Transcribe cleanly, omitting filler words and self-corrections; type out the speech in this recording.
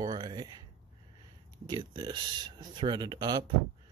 Before I get this threaded up.